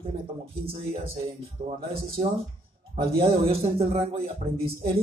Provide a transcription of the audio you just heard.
Me tomó 15 días en tomar la decisión. Al día de hoy ostento el rango de aprendiz élite.